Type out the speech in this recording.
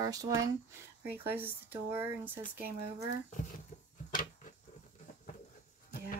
First one where he closes the door and says game over. Yeah.